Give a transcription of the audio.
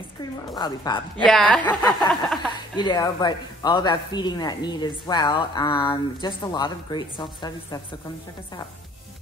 Ice cream or a lollipop. Yeah. You know, but all about feeding that need as well. Just a lot of great self-study stuff. So come check us out.